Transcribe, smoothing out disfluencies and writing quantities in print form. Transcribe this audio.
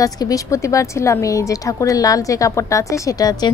আজকে বৃহস্পতিবার ছিল, আমি এই যে ঠাকুরের লাল যে কাপড়টা আছে সেটা চেঞ্জ।